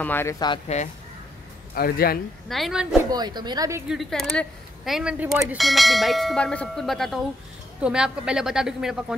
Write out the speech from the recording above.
हमारे साथ है अर्जन 913 बॉय। तो मेरा भी एक यूट्यूब चैनल है 913 बॉय, जिसमें मैं अपनी बाइक्स के बारे में सब कुछ बताता हूँ। तो मैं आपको पहले बता दूँ कि मेरे पास कौन।